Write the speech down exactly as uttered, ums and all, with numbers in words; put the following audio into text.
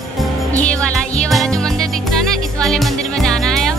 ये वाला ये वाला जो मंदिर दिख रहा है ना, इस वाले मंदिर में जाना है अब।